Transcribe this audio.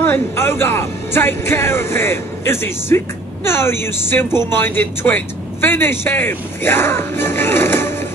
Ogar, take care of him. Is he sick? No, you simple-minded twit. Finish him!